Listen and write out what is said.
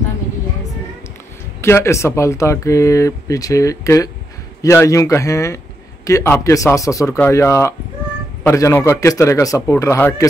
मिली है इसमें। क्या इस सफलता के पीछे के या यूं कहें कि आपके सास ससुर का या परिजनों का किस तरह का सपोर्ट रहा, किस